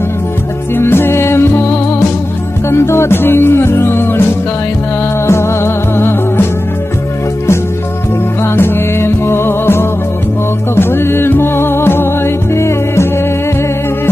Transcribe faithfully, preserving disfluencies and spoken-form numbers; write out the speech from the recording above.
A chim ne mo kan do ting run kai na. Wang e mo ka bul moi te.